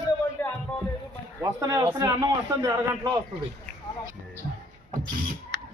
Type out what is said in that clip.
వస్తున్నాయి వస్తున్నాయి, అన్నం వస్తుంది, అరగంటలో వస్తుంది.